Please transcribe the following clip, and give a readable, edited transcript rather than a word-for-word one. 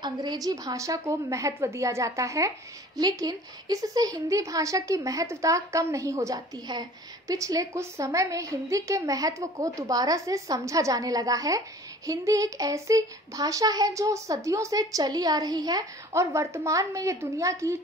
अंग्रेजी भाषा को महत्व दिया जाता है, लेकिन इससे हिंदी भाषा की महत्वता कम नहीं हो जाती है। पिछले कुछ समय में हिंदी के महत्व को दोबारा से समझा जाने लगा है। हिंदी एक ऐसी भाषा है जो सदियों से चली आ रही है और वर्तमान में ये दुनिया की।